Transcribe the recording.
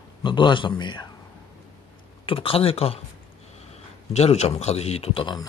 どないしたんみ。ちょっと風邪か。ジャルちゃんも風邪ひいとったからな。